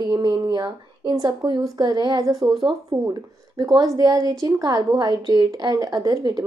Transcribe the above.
इन सबको यूज़ कर रहे हैं as a source of food because they are rich in carbohydrate and other vitamin.